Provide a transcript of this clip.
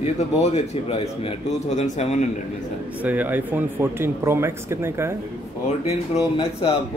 ये तो बहुत ही अच्छी प्राइस में है, 2700 में सर। सही है। iPhone 14 Pro Max कितने का है? 14 Pro Max आपको।